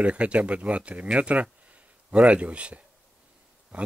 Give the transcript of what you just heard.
Или хотя бы 2-3 метра в радиусе.